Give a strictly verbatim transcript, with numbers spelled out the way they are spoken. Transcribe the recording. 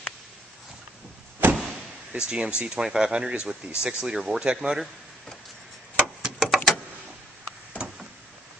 This G M C twenty-five hundred is with the six liter Vortec motor.